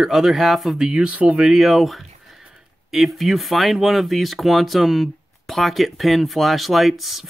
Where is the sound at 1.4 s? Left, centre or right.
Centre.